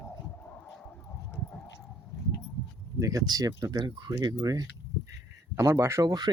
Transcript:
দেখাচ্ছি আপনাদের ঘুরে ঘুরে। আমার বাসা অবশ্য।